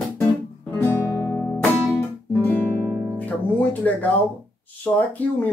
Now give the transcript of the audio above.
Fica muito legal, só que o Mi